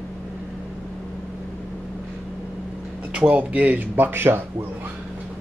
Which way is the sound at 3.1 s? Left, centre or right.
Right.